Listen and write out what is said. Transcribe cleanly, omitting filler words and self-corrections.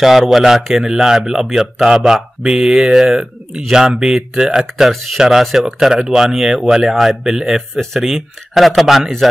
ولكن اللاعب الأبيض تابع ب gambit أكثر شراسة وأكثر عدوانية ولعب بال F 3. هلا طبعا إذا.